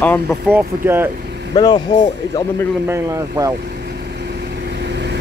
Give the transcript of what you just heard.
And before I forget, Meadowhall is on the Midland Main Line as well.